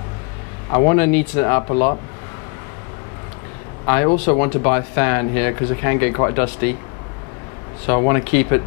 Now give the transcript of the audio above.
I want to neaten it up a lot. I also want to buy a fan here because it can get quite dusty. So I want to keep it